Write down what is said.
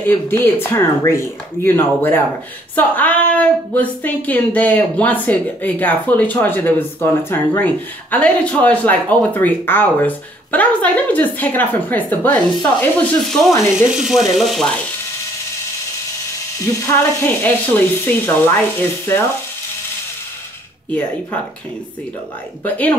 It did turn red, you know, whatever. So I was thinking that once it got fully charged, it was going to turn green. I let it charge like over 3 hours, but I was like, let me just take it off and press the button. So it was just going, and this is what it looked like. You probably can't actually see the light itself. Yeah, you probably can't see the light. But anyway,